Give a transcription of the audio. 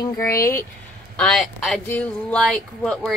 Great. I do like what we're